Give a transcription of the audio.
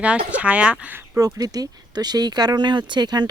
ছায়া প্রকৃতি, তো সেই কারণে হচ্ছে এখানটা।